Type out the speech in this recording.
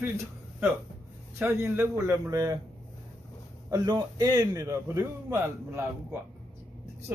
တော့ charging လုပ်ဖို့လည်းမလဲအလွန်အေးနေတော့ဘယ်သူမှမလာဘူးကွာ။